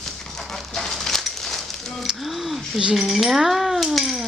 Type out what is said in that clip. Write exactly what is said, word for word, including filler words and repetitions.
Oh, génial!